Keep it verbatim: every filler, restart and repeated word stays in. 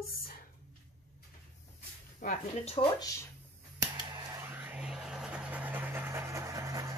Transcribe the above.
Right, I'm gonna torch.